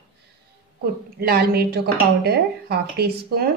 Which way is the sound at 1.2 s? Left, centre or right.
Right.